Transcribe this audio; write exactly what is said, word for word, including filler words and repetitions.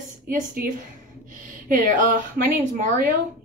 Yes, Steve. Hey there, uh, my name's Mario.